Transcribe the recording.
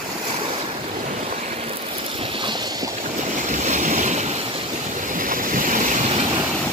(no speech)